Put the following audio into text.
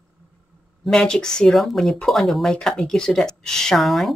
Magic Serum. When you put on your makeup, it gives you that shine.